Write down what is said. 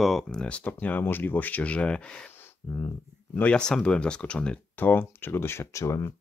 stopnia możliwość, że no ja sam byłem zaskoczony. To, czego doświadczyłem.